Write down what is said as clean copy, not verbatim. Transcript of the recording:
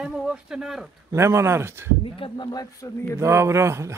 Nema uopšte narod. Nema narod. Nikad nam lepše nije bilo. Dobro.